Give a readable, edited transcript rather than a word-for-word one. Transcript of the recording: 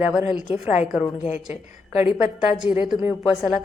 हलके फ्राय करून घ्यायचे. कढीपत्ता, जिरे तुम्ही उपवासाला.